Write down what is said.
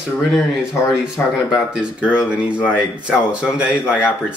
Surrendering his heart, he's talking about this girl, and he's like, oh, some days like I pretend.